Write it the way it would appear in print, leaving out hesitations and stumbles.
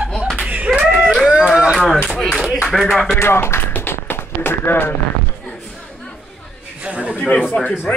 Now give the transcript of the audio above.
I know. Big up, big up. Keep it going. Give me a fucking break.